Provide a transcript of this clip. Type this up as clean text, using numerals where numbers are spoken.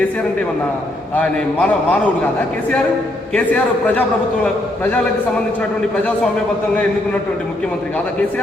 కేసీఆర్ అంటే ఏమన్నా ఆయన మానవుడు కాదా? కేసీఆర్ ప్రజాప్రభుత్వంలో ప్రజలకు సంబంధించినటువంటి ప్రజాస్వామ్యబద్ధంగా ఎన్నుకున్నటువంటి ముఖ్యమంత్రి కాదా కేసీఆర్?